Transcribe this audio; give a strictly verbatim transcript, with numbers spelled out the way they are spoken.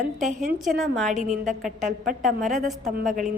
ಹೆಂಚಿನ ಮಾಡಿನಿಂದ ಕಟ್ಟಲ್ಪಟ್ಟ ಮರದ ಸ್ತಂಭಗಳಿಂದ.